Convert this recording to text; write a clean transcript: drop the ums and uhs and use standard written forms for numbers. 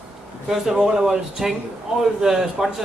First of all, I want to thank all the sponsors.